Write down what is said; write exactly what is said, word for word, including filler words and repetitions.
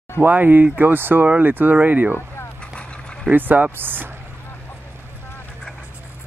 Why he goes so early to the radio? Three stops.